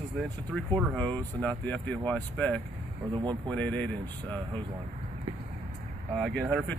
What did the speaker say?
This is the 1 3/4 hose and not the FDNY spec or the 1.88 inch hose line. Again, 150